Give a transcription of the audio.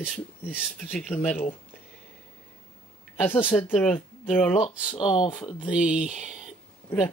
This particular medal. As I said, there are lots of the